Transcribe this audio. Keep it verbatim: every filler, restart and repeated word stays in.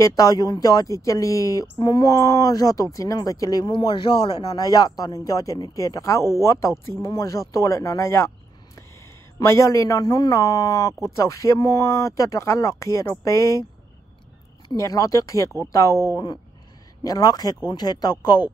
Tàu dùng cho chỉ chỉ li mua mua do tụ chỉ năng để chỉ li mua mua do lại nó này ya tàu nên cho chỉ nên chế cho khá ủa tàu chỉ mua mua do tua lại nó này ya mà do li nó nó nó cụ tàu xe mua cho cho cá lọc kia đâu bê nè lo tới kia cụ tàu nè lo kia cụ chơi tàu cậu.